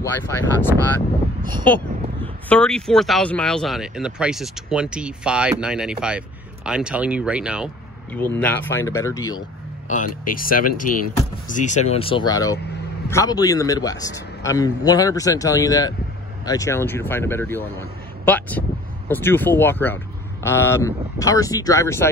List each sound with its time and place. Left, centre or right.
0.0 s a man's voice: centre
2.5 s speech: centre
10.2 s a man's voice: left; by 22.0 s centre